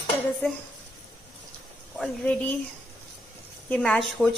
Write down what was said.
तरह से ऑलरेडी ये मैश हो।